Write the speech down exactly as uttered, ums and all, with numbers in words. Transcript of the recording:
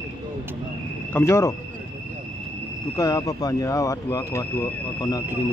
Kamjoro, tukae hapa panye hao watu wako watu wako na kilini.